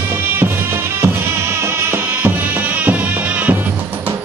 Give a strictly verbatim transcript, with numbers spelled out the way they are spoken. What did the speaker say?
(no speech)